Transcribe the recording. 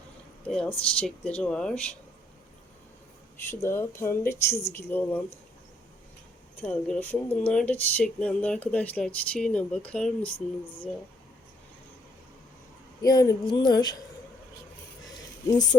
Beyaz çiçekleri var. Şu da pembe çizgili olan telgrafım. Bunlar da çiçeklendi arkadaşlar. Çiçeğine bakar mısınız ya? Yani bunlar insan.